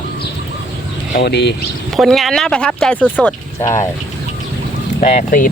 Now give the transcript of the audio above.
โตดี ผลงานน่าประทับใจสุด ใช่ แต่สี่